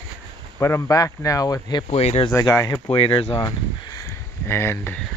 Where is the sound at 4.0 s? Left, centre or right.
Left.